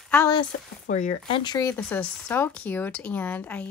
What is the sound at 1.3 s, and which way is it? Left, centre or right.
Speech, left.